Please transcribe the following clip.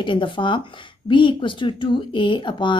In the form b equals to 2a upon.